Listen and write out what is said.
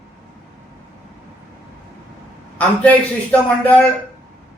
आमचं एक शिष्टमंडळ.